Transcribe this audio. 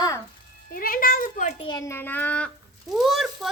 இரண்டாவது போட்டி என்னன்னா ஊர்.